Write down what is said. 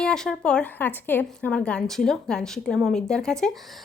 আসার পর আজকে আমার গান ছিল, গান শিখলাম অমিতদার কাছে।